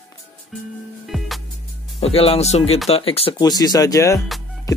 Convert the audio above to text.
Oke, langsung kita eksekusi saja.